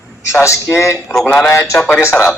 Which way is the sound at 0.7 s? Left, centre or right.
Left.